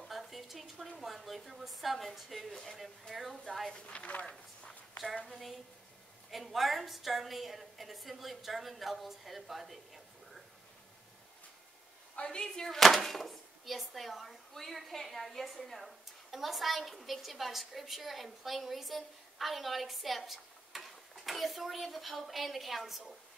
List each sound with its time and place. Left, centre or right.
0.1 s a sound: centre
0.9 s speech: centre
3.7 s speech: left
6.3 s speech: centre
12.2 s speech: centre